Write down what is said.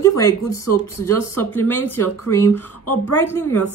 Looking for a good soap to just supplement your cream or brightening your